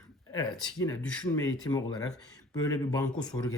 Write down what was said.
Evet, yine düşünme eğitimi olarak böyle bir banko soru.